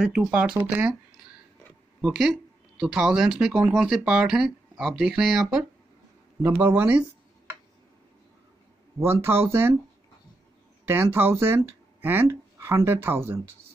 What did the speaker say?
Two parts होते हैं। Okay, तो थाउजेंड्स में कौन कौन से पार्ट हैं आप देख रहे हैं यहाँ पर। Number 1 is 1000, 10,000 and 100,000।